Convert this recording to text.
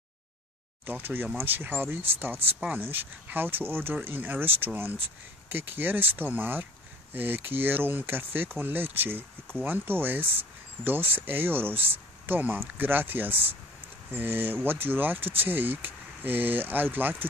Dr. Yaman Shihabi, start Spanish. How to order in a restaurant. ¿Qué quieres tomar? Quiero un café con leche. ¿Cuánto es? 2 euros. Toma, gracias. What do you like to take? I would like to